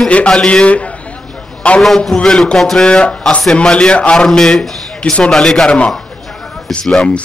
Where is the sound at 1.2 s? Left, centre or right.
Centre.